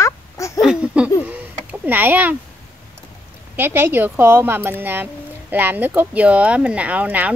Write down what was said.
Lúc nãy á, cái trái dừa khô mà mình làm nước cốt dừa, mình nạo nạo.